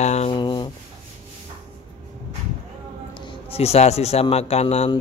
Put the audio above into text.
Sisa-sisa makanan.